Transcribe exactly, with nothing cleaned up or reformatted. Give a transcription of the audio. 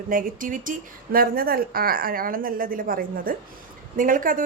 Negativity നിറഞ്ഞതല്ല ആണെന്നല്ല ഇതിൽ പറയുന്നത്. നിങ്ങൾക്കത്.